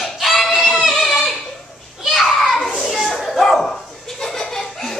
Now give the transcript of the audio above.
Get it! Yes! Oh!